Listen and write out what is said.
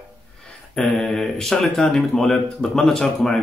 الشغلة الثانية مثل ما قلت، بتمنى تشاركوا معي.